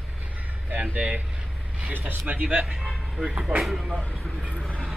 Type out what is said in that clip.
And just a smidgy bit. We keep our foot on that.